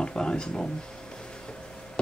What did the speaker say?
Advisable.